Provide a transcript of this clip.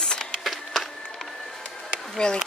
Really